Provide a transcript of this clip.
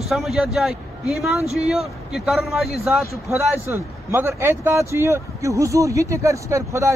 سمجھ یتھ جایہِ، ایمان چھُ یہِ کہِ کرن واجِنۍ ذات چھُ خۄداے سٕنٛز، مگر اعتقاد چھُ یہِ کہِ حضوٗر یہِ تہِ کرِ، سُہ کرِ خۄداے۔